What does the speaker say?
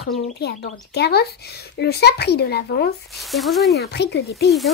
Remonté à bord du carrosse, le chat prit de l'avance et rejoignit après que des paysans.